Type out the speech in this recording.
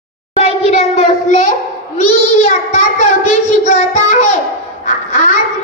किरण भोसले. मी इयत्ता चौथी शिकत आहे. आज.